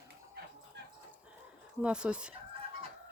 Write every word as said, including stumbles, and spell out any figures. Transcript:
У нас ось.